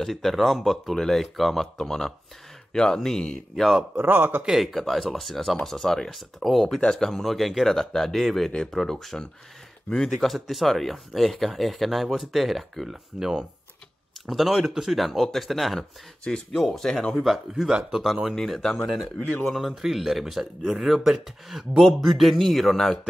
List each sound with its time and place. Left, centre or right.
0.0 s speech: centre
3.9 s speech: right
4.6 s speech: centre
16.3 s speech: centre
16.7 s speech: centre
17.6 s speech: centre
18.6 s speech: centre
19.4 s speech: centre